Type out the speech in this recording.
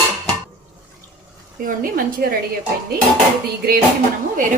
ఇదిగోండి, మంచిగా రెడీ అయిపోయింది. ఇప్పుడు ఈ గ్రేవీని మనము వేరే